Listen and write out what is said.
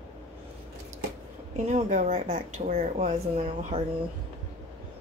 And it'll go right back to where it was, and then it'll harden.